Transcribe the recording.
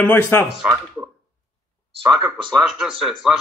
Moj stav. Svakako, slažem se.